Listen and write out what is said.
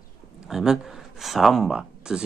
Fehmed? Tɛemmer.